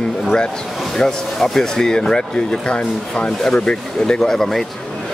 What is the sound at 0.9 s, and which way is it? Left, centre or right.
Speech, centre.